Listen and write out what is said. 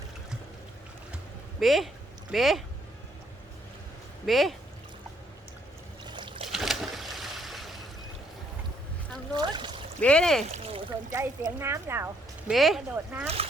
บี บี บี เอานุช บีนี่ โอ้สนใจเสียงน้ำเรา บี กระโดดน้ำ